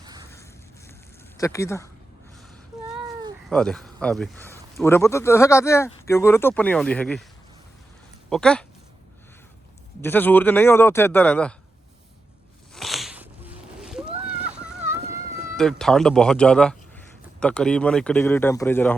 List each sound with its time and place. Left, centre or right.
1.4 s speech: centre
3.5 s speech: centre
8.3 s speech: centre
10.0 s speech: centre
12.7 s a sound: centre
14.9 s a sound: centre
15.5 s speech: centre